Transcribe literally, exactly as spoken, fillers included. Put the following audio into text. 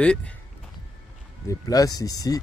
Et des places ici.